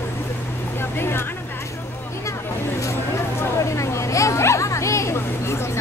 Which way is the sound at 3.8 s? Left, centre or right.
Left.